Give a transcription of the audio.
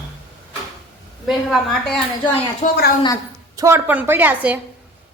બેસવા માટે. અને જો અહીંયા છોકરાઓના છોડ પણ પડ્યા છે.